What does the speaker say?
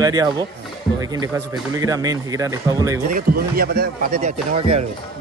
দিয়া হ'ব। তো সেইখিনি দেখুৱাইছোঁ, ভেকুলীকেইটা মেইন, সেইকেইটা দেখুৱাব লাগিব। যেনেকৈ তোলনি বিয়া পাতে তেনেকুৱাকৈ আৰু।